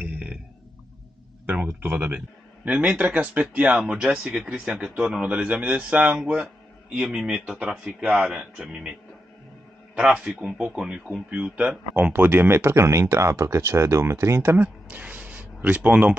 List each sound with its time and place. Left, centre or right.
0.0 s burping: centre
1.4 s a sound: right
1.8 s a man's voice: right
3.8 s speech: centre
9.9 s a man's voice: centre
12.1 s speech: right
14.9 s a sound: right